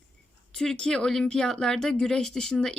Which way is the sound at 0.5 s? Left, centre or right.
Centre.